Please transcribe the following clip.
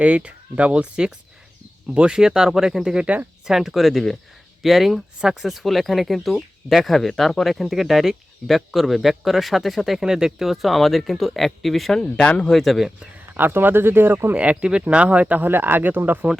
866 বসিয়ে তারপর এখান থেকে এটা সেন্ড করে দিবে। পেয়ারিং সাকসেসফুল এখানে কিন্তু দেখাবে। তারপর এখান থেকে ডাইরেক্ট ব্যাক করবে। ব্যাক করার সাথে সাথে এখানে দেখতে পাচ্ছ আমাদের কিন্তু অ্যাক্টিভেশন ডান হয়ে যাবে। আর তোমাদের যদি এরকম অ্যাক্টিভেট না হয় তাহলে আগে তোমরা ফোনটা